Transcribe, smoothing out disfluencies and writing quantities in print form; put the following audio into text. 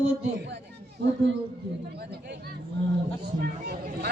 Qutbuddin. Qutubuddin. আচ্ছা।